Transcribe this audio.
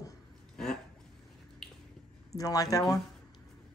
Yeah. You don't like that one?